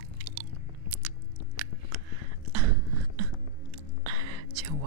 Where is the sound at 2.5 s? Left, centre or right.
Right.